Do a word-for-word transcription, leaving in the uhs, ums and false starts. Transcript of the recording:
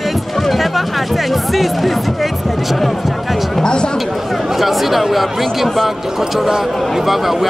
Ever attend since this is the eighth edition of Ijakaji. You can see that we are bringing back the cultural revival. We